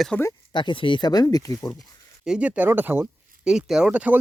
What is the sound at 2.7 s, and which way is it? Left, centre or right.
Speech, right.